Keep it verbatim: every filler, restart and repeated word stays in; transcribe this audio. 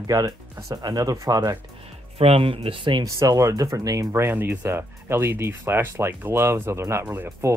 Got it, another product from the same seller, a different name brand, these uh, L E D flashlight gloves, though they're not really a full